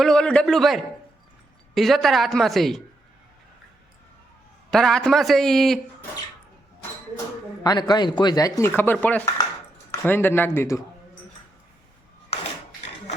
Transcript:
ઓલું ઓલું ડબલું ભર. એ જો તારા હાથમાં છે ઈ. તારા હાથમાં છે ઈ. આને કઈ કોઈ જાતની ખબર પડે છે? અંદર નાખી દીધું.